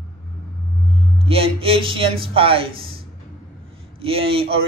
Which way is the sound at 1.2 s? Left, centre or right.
Centre.